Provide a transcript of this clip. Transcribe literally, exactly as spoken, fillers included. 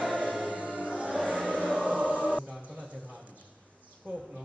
การพระราชทาน โคกหนอง